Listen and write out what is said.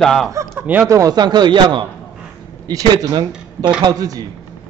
答，你要跟我上课一样哦，一切只能都靠自己。